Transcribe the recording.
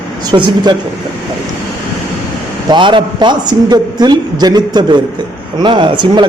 ஸ்பெசிஃபிக்காக சொல்றேன். பாரப்பா சிங்கத்தில் ஜனித்த பேருக்கு அப்படின்னா சிம்ம.